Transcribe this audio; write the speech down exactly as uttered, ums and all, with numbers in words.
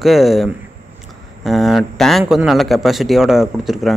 Tank வந்து நல்ல கெப்பாசிட்டியோட கொடுத்துருக்குறாங்க.